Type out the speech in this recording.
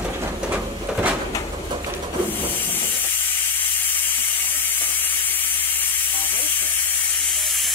Повыше?